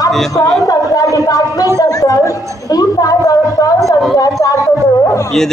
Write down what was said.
Stall संख्या department stall D5 और stall संख्या 402। ये।